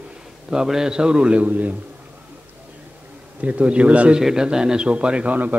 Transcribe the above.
તો આપણે સવરું લેવું જોઈએ. તે તો શિવલાલ શેઠ હતા, એને સોપારી ખાવાનો.